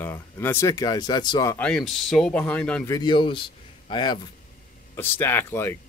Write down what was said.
And that's it, guys. That's I am so behind on videos. I have a stack like